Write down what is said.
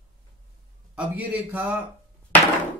अब ये रेखा।